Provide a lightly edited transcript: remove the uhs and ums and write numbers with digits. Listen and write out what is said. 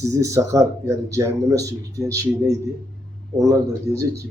Sizi sakar yani cehenneme sürükleyen şey neydi? Onlar da diyecek ki.